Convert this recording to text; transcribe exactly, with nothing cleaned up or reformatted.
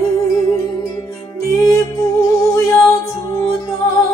你不要阻挡。